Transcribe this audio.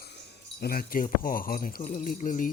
เวลาเจอพ่อเขาเนี่ยเขาละลิกละลี